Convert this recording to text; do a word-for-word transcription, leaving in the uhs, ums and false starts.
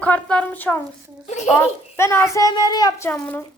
Kartlarımı çalmışsınız. Aa, ben A S M R yapacağım bunu.